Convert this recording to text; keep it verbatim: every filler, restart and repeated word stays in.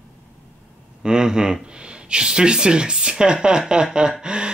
Угу. Чувствительность.